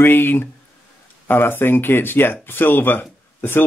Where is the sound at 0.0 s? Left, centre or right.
Left.